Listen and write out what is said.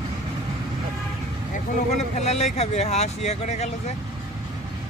এখন ওখানে ফেলালেই খাবে, হাঁস ইয়ে করে গেল যে।